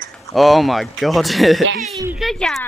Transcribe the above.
Oh my god. Yay, good job.